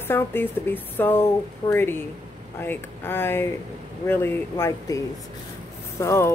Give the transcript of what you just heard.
I found these to be so pretty. Like, I really like these. So